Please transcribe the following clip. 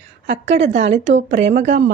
అక్కడ దానితో ప్రేమగా.